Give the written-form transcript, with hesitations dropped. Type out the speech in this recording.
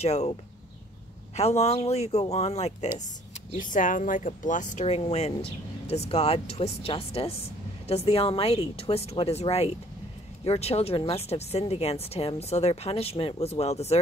Job. How long will you go on like this? You sound like a blustering wind. Does God twist justice? Does the Almighty twist what is right? Your children must have sinned against him, so their punishment was well deserved.